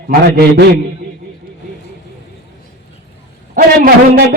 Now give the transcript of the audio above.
મારા જય ભીમ. અરે મહુનગર.